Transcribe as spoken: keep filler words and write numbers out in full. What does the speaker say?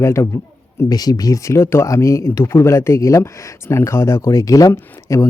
বেলাটা বেশি ভিড় ছিল, তো আমি দুপুরবেলাতে গেলাম, স্নান খাওয়া দাওয়া করে গেলাম এবং।